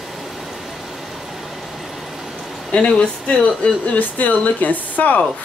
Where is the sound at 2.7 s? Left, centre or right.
Centre.